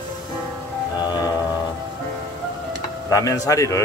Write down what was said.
라면 사리를.